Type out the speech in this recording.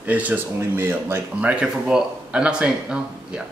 It's just only male. Like American football, I'm not saying, no, yeah.